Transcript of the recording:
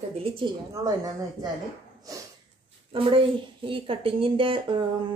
ഇതിൽ ചെയ്യാനുള്ളത് എന്നാന്ന് വെച്ചാൽ നമ്മുടെ ഈ കട്ടിങ്ങിന്റെ.